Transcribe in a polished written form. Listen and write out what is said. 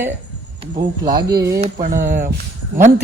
ભૂખ લાગે પણ મન.